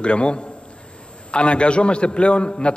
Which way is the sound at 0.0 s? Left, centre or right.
Left.